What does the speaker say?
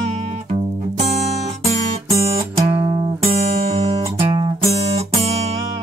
(no speech)